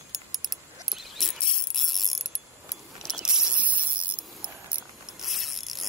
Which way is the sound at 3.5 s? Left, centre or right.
Right.